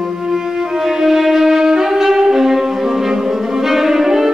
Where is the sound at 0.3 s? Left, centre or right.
Centre.